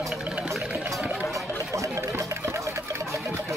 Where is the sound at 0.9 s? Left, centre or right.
Centre.